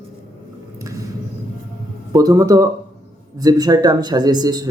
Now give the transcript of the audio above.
প্রথমত যে বিষয়টা আমি সাজিয়েছি।